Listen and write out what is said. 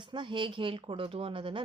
ಹೇಗೆ ಹೇಳ್ಕೊಡೋದು ಅನ್ನೋದನ್ನು.